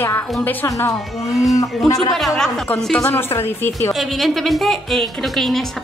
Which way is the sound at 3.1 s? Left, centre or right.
Left.